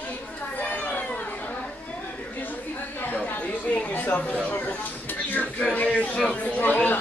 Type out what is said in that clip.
Are you getting yourself in trouble? You're getting yourself in trouble.